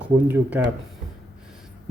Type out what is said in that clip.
คูณอยู่กับ